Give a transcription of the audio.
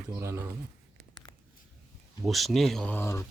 Pintura ng Busni or.